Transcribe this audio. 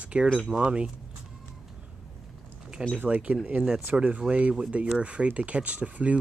Scared of mommy. Kind of like in that sort of way that you're afraid to catch the flu.